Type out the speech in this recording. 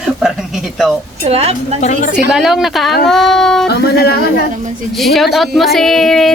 Parang ito. Sarap. Si Balong nakaangot. Shout out mo si